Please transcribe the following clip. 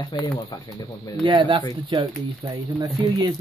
Made in one factory and the other one's made in a different factory. Yeah, that's the joke these days. And a few years